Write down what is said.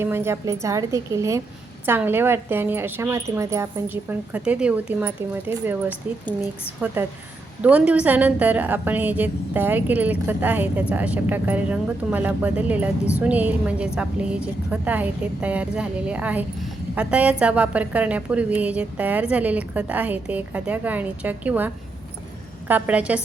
म्हणजे आपले झाड देखील हे चांगले वाढते आणि अशा मातीमध्ये आपण जी पण खते देऊ ती मातीमध्ये व्यवस्थित मिक्स होतात. 2 दिवसानंतर आपण हे जे तयार केलेले खत आहे त्याचा अशा प्रकारे रंग तुम्हाला बदललेला दिसून येईल. म्हणजेच आपले हे जे खत आहे ते तयार झालेले आहे. आता याचा वापर करण्यापूर्वी हे जे तयार झालेले खत आहे ते एखाद्या गाळणीच्या किंवा कापडाच्या.